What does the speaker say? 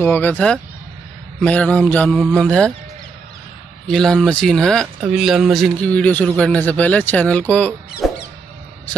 स्वागत है। मेरा नाम जान मोहम्मद है। ये लान मशीन है। अभी लान मशीन की वीडियो शुरू करने से पहले चैनल को।